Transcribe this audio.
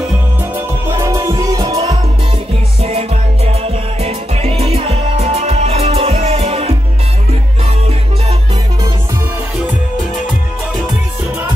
Tú eres mi vida, más. Te quise más que a la estrella. Bandolera, lo nuestro le echaste por suelo. Por el piso, más.